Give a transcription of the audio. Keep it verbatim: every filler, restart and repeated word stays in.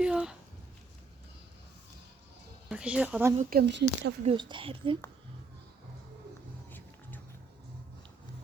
Ya. Arkadaşlar adam yokken bütün etrafı gösterdim.